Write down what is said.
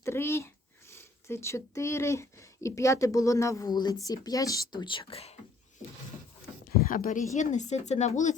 Три, це чотири і п'яте було на вулиці. П'ять штучок. Абориген несеться на вулицю.